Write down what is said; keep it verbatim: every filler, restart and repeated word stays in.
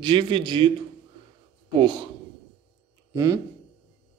Dividido por um.